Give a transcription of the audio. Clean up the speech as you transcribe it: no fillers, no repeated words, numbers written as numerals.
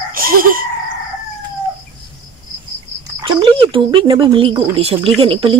Sabligi tubig na ba maligo di sabligan ipaling.